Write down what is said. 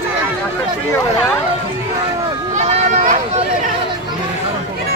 Hace frío, ¿verdad?